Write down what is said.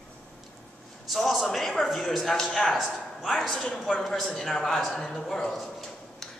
So also, many of our viewers actually asked, why are you such an important person in our lives and in the world?